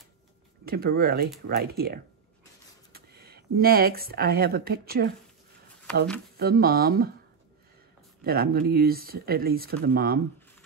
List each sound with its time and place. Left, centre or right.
0.7 s speech: right
6.3 s speech: right
8.2 s speech: right